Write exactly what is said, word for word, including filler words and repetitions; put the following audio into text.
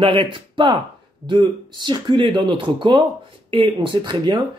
N'arrête pas de circuler dans notre corps, et on sait très bien.